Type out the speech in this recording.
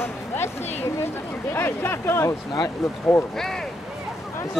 Wesley, your hair's looking good today. No, it's not. It looks horrible. This